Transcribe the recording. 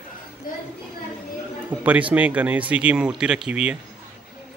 ऊपर इसमें गणेश जी की मूर्ति रखी हुई है।